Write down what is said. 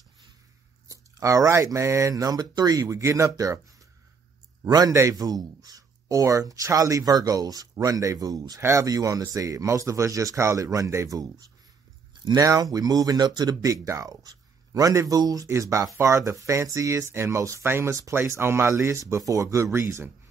All right, man. Number 3, we're getting up there. Rendezvous, or Charlie Vergos Rendezvous, however you want to say it. Most of us just call it Rendezvous. Now we're moving up to the big dogs. Rendezvous is by far the fanciest and most famous place on my list, but for a good reason.